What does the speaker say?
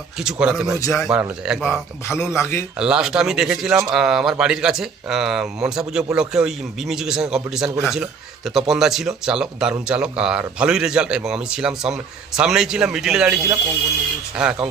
কিছু করাতে পারি, বাড়ানো যায়, বাড়ানো যায়, একদম, একদম। বা ভালো লাগে। লাস্ট আমি দেখেছিলাম আমার বাড়ির কাছে মনসা পুজো উপলক্ষে ওই বি মিউজিকের সঙ্গে কম্পিটিশান করেছিল, তো তপনদা ছিল চালক, দারুণ চালক, আর ভালোই রেজাল্ট। এবং আমি ছিলাম সামনেই ছিলাম, মিডিলে দাঁড়িয়েছিলাম। কঙ্কনবাবু ছিল। হ্যাঁ।